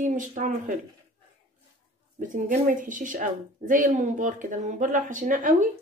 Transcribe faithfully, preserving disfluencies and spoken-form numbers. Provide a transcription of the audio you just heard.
مش طعمه حلو. بتنجان ما يتحشيش قوي زي الممبار كده، الممبار لو حشيناه قوي.